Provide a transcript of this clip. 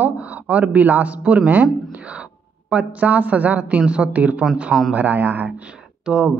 और बिलासपुर में 50,353 फॉर्म भराया है। तो।